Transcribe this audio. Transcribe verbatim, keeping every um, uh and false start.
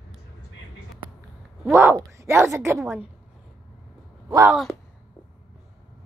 Whoa, that was a good one. Well.